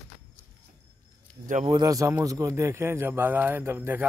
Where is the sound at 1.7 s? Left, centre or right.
Right.